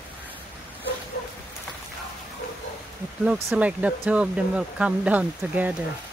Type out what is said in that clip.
It looks like the two of them will come down together.